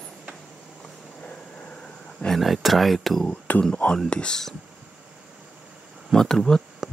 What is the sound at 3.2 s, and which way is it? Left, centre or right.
Speech, left.